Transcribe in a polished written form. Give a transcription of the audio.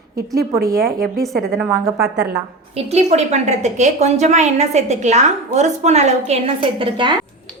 இட்லி பொடியை எப்படி செய்கிறதுன்னு வாங்க பார்த்துடலாம். இட்லி பொடி பண்ணுறதுக்கு கொஞ்சமாக எண்ணெய் சேர்த்துக்கலாம். ஒரு ஸ்பூன் அளவுக்கு எண்ணெய் சேர்த்துருக்கேன்.